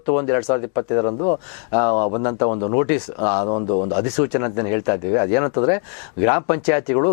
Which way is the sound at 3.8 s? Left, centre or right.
Centre.